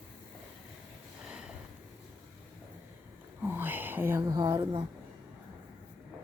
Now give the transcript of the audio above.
Ой, як гарно.